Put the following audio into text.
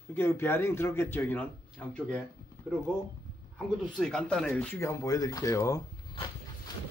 이렇게 베어링 들어갔죠, 여기는 양쪽에. 그리고 아무것도 없어요. 간단해요. 이쪽에 한번 보여드릴게요.